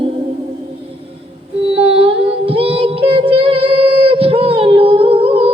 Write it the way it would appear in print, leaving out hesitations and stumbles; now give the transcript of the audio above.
মন থেকে যে ভালো।